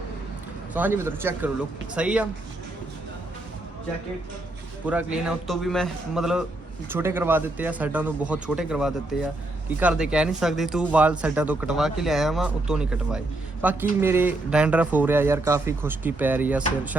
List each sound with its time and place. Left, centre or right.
0.7 s speech: centre
4.9 s speech: centre